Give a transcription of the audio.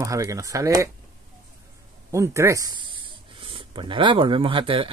Vamos a ver que nos sale un 3. Pues nada, volvemos a